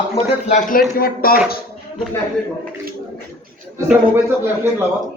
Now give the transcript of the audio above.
आतमध्ये फ्लॅशलाईट किंवा torch, flashlight लावा, दुसऱ्या मोबाईलचा फ्लॅशलाईट लावा.